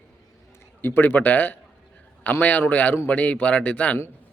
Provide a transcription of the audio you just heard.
இப்படிப்பட்ட அம்மையாருடைய அரும்பணியை பாராட்டித்தான்.